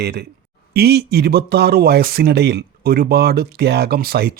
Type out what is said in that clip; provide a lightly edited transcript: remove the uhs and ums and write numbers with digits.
ഈ 26 വയസ്സിനിടയിൽ ഒരുപാട് ത്യാഗം സഹിച്ചു.